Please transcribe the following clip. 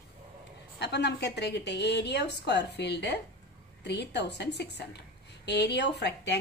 അപ്പം നമുക്ക് എത്ര കിട്ടുക? Area of square field 3600, area of rectangle.